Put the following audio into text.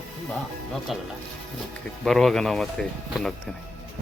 ತುಂಬ ಲೋಕಲ್ ಅಲ್ಲ. ಓಕೆ, ಬರುವಾಗ ನಾವು ಮತ್ತೆ ಕೊಂಡೋಗ್ತೇನೆ.